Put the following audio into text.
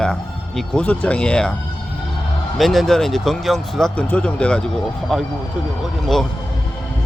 이 고소장에 몇 년 전에 이제 검경 수사권 조정돼 가지고, 아이고 저기 어디 뭐.